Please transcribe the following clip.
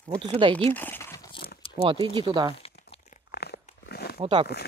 Вот сюда иди. Вот, иди туда. Вот так вот.